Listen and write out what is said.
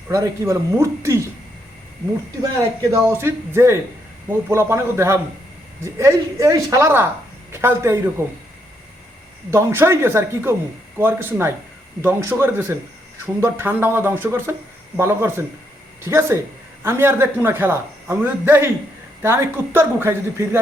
ওটারে কি বলে, মূর্তি মূর্তি বানিয়ে রেখে দেওয়া উচিত যে পোলাপানে দেখাম যে এই এই শালারা খেলতে এইরকম ধ্বংস হয়ে গেছে। আর কি কমু, কয়ার কিছু নাই, ধ্বংস করে দিয়েছেন, সুন্দর ঠান্ডা মাথা ধ্বংস করছেন, ভালো করছেন, ঠিক আছে। আমি আর দেখবো না খেলা, আমি যদি দেখি তা আমি কুত্তার গু খাই যদি ফিরে।